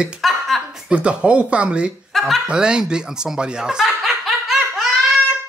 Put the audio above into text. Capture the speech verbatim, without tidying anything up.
With the whole family and blamed it on somebody else.